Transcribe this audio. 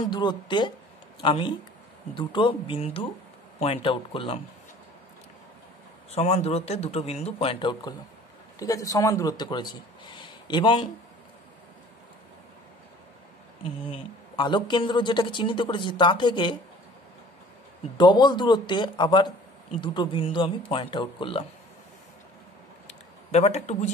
দূরত্বে আমি দুটো বিন্দু পয়েন্ট আউট করলাম, সমান দূরত্বে দুটো বিন্দু পয়েন্ট আউট করলাম, ঠিক আছে, সমান দূরত্বে করেছি। এবং আলোক কেন্দ্র যেটাকে চিহ্নিত করেছি তা থেকে ডবল দূরত্বে আবার দুটো বিন্দু আমি পয়েন্ট আউট করলাম। ব্যাপারটা একটু বুঝি।